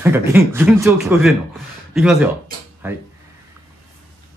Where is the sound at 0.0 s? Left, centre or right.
Centre.